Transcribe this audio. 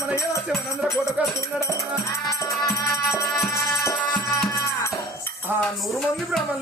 శివనంద్ర కోటకస్తున్నాడమ్మా. ఆ 100 మంది బ్రాహ్మణులు.